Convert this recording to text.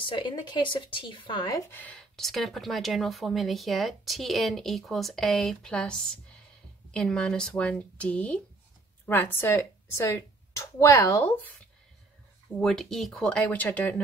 So in the case of T5, just going to put my general formula here, Tn equals A plus n minus 1d. Right, so 12 would equal A, which I don't know.